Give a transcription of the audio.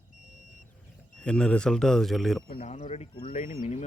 என்ன ரிசல்ட்டோ அது சொல்லிடும். இப்போ 400 அடிக்குள்ளேன்னு மினிமம்.